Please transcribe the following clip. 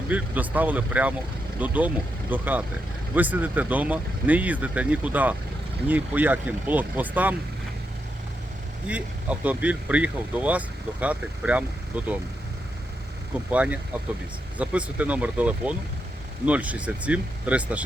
Доставили прямо додому, до хати. Ви сидите вдома, не їздите нікуди, ні по яким блокпостам. І автомобіль приїхав до вас до хати прямо додому. Компанія «Автобіз». Записуйте номер телефону 067 360.